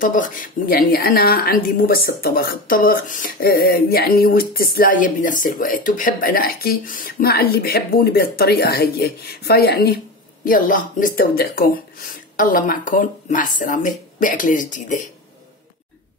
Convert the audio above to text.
الطبخ يعني أنا عندي مو بس الطبخ، الطبخ يعني والتسلايه بنفس الوقت، وبحب أنا احكي مع اللي بحبوني بهالطريقة هي. فيعني يلا نستودعكم، الله معكم، مع السلامة بأكلة جديدة.